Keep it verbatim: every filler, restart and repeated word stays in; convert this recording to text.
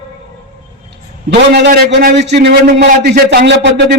दोन हजार एकोणावीस ची निवडणूक मला अतिशय चांगल्या पद्धतीने.